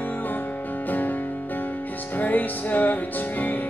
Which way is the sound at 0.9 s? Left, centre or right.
Left.